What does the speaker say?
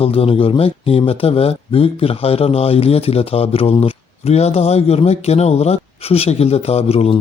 Görmek nimete ve büyük bir hayra nailiyet ile tabir olunur. Rüyada ay görmek genel olarak şu şekilde tabir olunur.